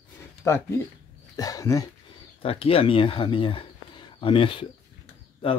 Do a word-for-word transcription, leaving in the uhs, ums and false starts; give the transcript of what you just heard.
Tá aqui, né? Tá aqui a minha, a minha, a minha, a